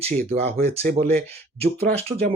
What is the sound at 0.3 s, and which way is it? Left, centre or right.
Speech, right.